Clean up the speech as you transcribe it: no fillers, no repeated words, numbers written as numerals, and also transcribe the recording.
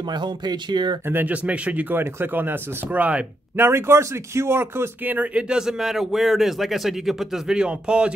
My homepage here, and then just make sure you go ahead and click on that subscribe. Now, in regards to the QR code scanner, it doesn't matter where it is. Like I said, you can put this video on pause.